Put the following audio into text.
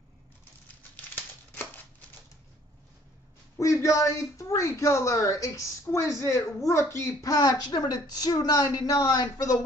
We've got a three-color exquisite rookie patch number to 299 for the